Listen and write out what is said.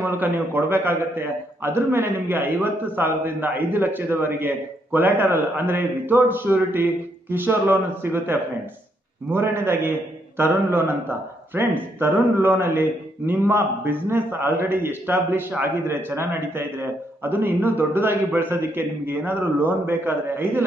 ಮೂಲಕ ನೀವು ಕೊಡಬೇಕಾಗತ್ತೆ. ಅದ್ರ ಮೇಲೆ ನಿಮಗೆ 50,000ದಿಂದ 5 ಲಕ್ಷದವರೆಗೆ ಕೊಲ್ಯಾಟರಲ್ ಅಂದ್ರೆ without surety Kishore loan ಸಿಗುತ್ತೆ ಫ್ರೆಂಡ್ಸ್. ಮೂರನೇದಾಗಿ ತರುಣ್ ಲೋನ್ ಅಂತ. ಫ್ರೆಂಡ್ಸ್, ತರುಣ್ ಲೋನ್ ಅಲ್ಲಿ ನಿಮ್ಮ business already establish ಆಗಿದ್ರೆ, ಚೆನ್ನಾಗಿ ನಡೀತಾ ಇದ್ರೆ, ಅದನ್ನು ಇನ್ನೂ ದೊಡ್ಡದಾಗಿ ಬೆಳೆಸೋದಕ್ಕೆ ನಿಮ್ಗೆ ಏನಾದರೂ ಲೋನ್ ಬೇಕಾದ್ರೆ 5